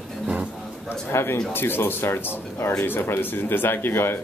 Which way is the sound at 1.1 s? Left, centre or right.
Left.